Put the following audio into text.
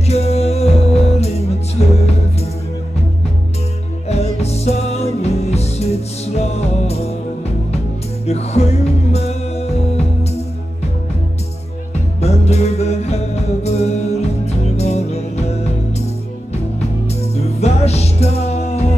I mitt huvud, ensam i sitt slag. Det skymmer, men du behöver inte vara rädd. Det värsta.